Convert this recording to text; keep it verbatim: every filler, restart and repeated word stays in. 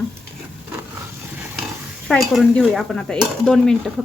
Fry करून घेऊया आपण आता एक दोन मिनटं फक्त.